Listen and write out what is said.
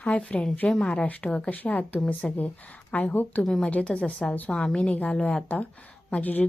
Hi friend, जय महाराष्ट्र. कसे आहात तुम्ही सगळे? I hope तुम्ही मजेतच असाल. सो आम्ही निघालो आहे आता. माझी जी